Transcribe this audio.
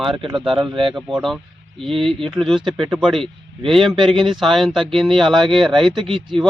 మార్కెట్లో ధరలు లేకపోవడం, ఇట్లు చూస్తే పెట్టుబడి వ్యయం పెరిగింది, సాయం తగ్గింది. అలాగే రైతుకి.